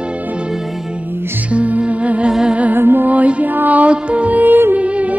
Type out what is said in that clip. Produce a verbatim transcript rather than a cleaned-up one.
为什么要对你？